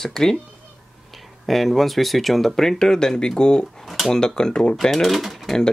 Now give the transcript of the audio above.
Screen. And once we switch on the printer, then we go on the control panel and the